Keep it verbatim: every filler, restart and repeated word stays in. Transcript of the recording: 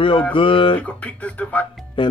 Real good. You can pick this device. And